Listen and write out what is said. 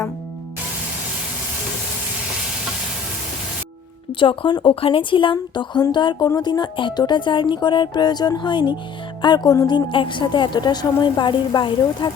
যখন ওখানে ছিলাম তখন তো আর কোনোদিনও এতটা জার্নি করার প্রয়োজন হয়নি, আর কোনোদিন একসাথে এতটা সময় বাড়ির বাইরেও থাকতে।